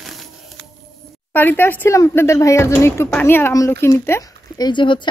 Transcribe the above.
বাড়িতে আসছিলাম আপনাদের ভাইয়ার জন্য একটু পানি আর আমলকি নিতে। এই যে হচ্ছে।